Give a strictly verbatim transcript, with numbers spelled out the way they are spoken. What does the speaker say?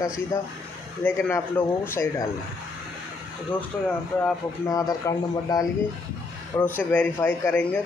सीधा, लेकिन आप लोगों को सही डालना है। तो दोस्तों यहाँ पे आप अपना आधार कार्ड नंबर डालिए और उसे वेरीफाई करेंगे।